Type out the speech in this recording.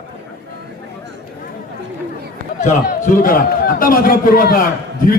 चला, सुरू करा. आता मात्र पूर्वाचा.